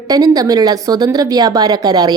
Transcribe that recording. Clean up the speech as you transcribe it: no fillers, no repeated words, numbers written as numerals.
ബ്രിട്ടനും തമ്മിലുള്ള സ്വതന്ത്ര വ്യാപാര കരാർ.